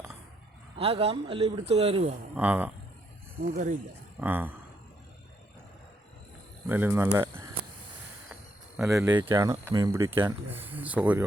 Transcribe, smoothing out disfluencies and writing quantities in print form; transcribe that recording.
ആകാം, അല്ലെ ഇവിടുത്തുകാരും ആകാം. ആകാം. നമുക്കറിയില്ല. ആ, എന്തായാലും നല്ല നല്ല ലേക്കാണ്, മീൻ പിടിക്കാൻ സൗകര്യം.